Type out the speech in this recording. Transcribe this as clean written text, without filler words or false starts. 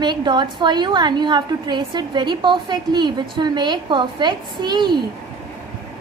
Make dots for you and you have to trace it very perfectly, which will make perfect C.